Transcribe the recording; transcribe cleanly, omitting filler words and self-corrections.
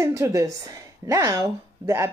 Into this now, the